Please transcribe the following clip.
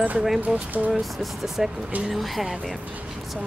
The rainbow stores, this is the second, and they don't have it. So.